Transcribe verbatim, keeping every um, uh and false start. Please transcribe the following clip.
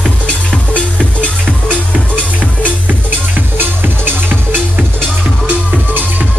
(no speech)